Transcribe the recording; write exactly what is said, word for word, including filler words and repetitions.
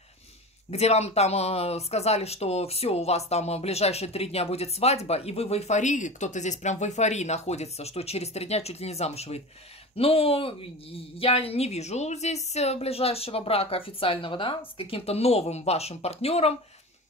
Где вам там э, сказали, что все, у вас там в ближайшие три дня будет свадьба, и вы в эйфории, кто-то здесь прям в эйфории находится, что через три дня чуть ли не замуж выйдет. Но я не вижу здесь ближайшего брака официального, да, с каким-то новым вашим партнером.